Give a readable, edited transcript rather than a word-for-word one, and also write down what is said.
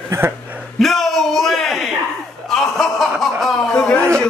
No way! Oh!